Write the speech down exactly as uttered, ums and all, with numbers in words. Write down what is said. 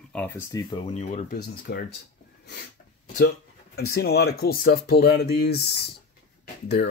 Office Depot when you order business cards. So I've seen a lot of cool stuff pulled out of these. They're